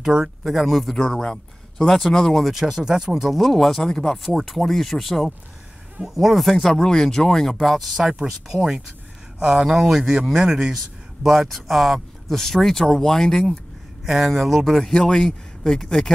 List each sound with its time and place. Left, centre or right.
0.0 s speech: centre
0.9 s speech: centre
2.4 s speech: centre
3.3 s speech: centre
7.6 s speech: centre
9.4 s speech: right
9.7 s speech: centre
10.7 s speech: centre
14.0 s speech: centre